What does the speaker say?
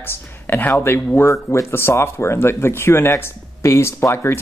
And how they work with the software. And the QNX based BlackBerry.